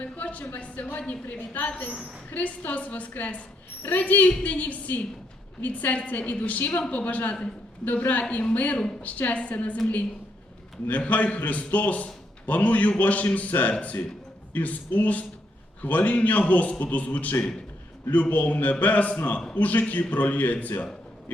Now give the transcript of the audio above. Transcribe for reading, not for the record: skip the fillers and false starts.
Ми хочемо вас сьогодні привітати. Христос Воскрес! Радіють нині всі! Від серця і душі вам побажати добра і миру, щастя на землі. Нехай Христос панує в вашім серці, із уст хваління Господу звучить, любов небесна у житті прольється.